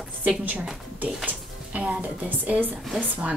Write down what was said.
Signature Date. And this is this one.